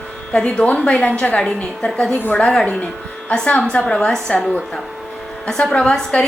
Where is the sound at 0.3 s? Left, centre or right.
Centre.